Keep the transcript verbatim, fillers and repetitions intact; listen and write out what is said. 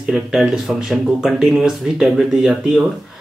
Erectile dysfunction को continuous भी tablet दी जाती है और।